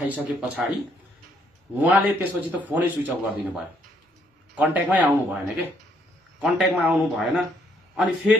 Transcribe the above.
खाइसके पछाडि उहाँले त्यसपछि त फोनै स्विच अफ गरिदिनु भयो, कन्ट्याक्टमै आउनु भएन के, कन्ट्याक्टमा आउनु भएन। अनि फेरि।